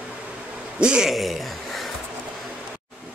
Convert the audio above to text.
Yeah!